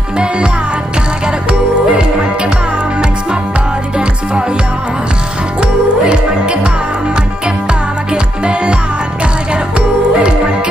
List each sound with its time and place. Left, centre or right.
1.2 s music: right
4.0 s music: right
5.6 s music: right
8.1 s music: right